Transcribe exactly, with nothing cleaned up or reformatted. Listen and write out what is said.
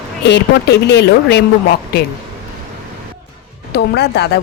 এরপর টেবিলে এলো রেমবো মকটেল। তোমরা দাদা।